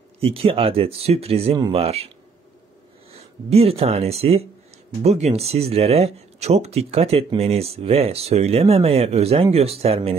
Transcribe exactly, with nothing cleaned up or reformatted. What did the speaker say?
İki adet sürprizim var. Bir tanesi bugün sizlere çok dikkat etmeniz ve söylememeye özen göstermeniz.